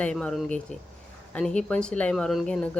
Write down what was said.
मारून घ्यायची आणि ही पण शिलाई मारून घेणं.